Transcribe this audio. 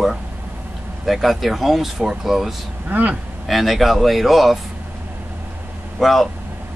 That got their homes foreclosed and they got laid off. Well,